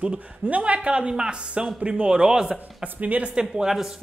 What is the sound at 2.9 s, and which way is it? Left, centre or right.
Speech, right.